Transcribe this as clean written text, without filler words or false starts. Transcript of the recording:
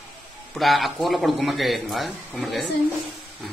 ఇప్పుడు ఆ కూరలో కూడా గుమ్మడికాయ వేసినవా? గుమ్మడికాయ.